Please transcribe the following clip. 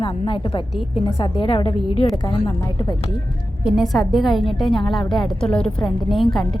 നന്നായിട്ട് പറ്റി. പിന്നെ സദ്യയുടെ അവിടെ വീഡിയോ എടുക്കാനും നന്നായിട്ട് പറ്റി. പിന്നെ സദ്യ കഴിഞ്ഞിട്ട് ഞങ്ങൾ അവിടെ അടുത്തുള്ള ഒരു ഫ്രണ്ടിനെയും കണ്ടിട്ട്.